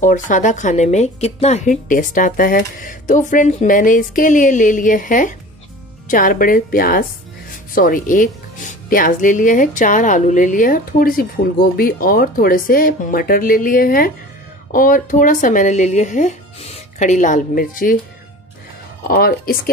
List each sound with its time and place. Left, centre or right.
0.0 s speech: left
19.0 s speech: left